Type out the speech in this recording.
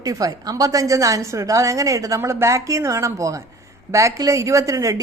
55 55 എന്ന് ആൻസർ കിട്ടും. അതെങ്ങനെ കിട്ടും? നമ്മൾ ബാക്കിൽ നിന്ന് വേണം പോകാൻ. ബാക്കിൽ 22.